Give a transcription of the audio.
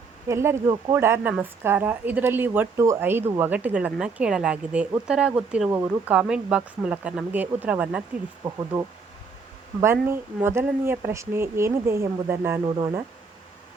ಎಲ್ಲರಿಗೂ ಕೂಡ ನಮಸ್ಕಾರ. ಇದರಲ್ಲಿ ಒಟ್ಟು 5 ಒಗಟುಗಳನ್ನು ಕೇಳಲಾಗಿದೆ. ಉತ್ತರ ಗೊತ್ತಿರುವವರು ಕಾಮೆಂಟ್ ಬಾಕ್ಸ್ ಮೂಲಕ ನಮಗೆ ಉತ್ತರವನ್ನು ತಿಳಿಸಬಹುದು. ಬನ್ನಿ, ಮೊದಲನೆಯ ಪ್ರಶ್ನೆ ಏನಿದೆ ಎಂಬುದನ್ನು ನೋಡೋಣ.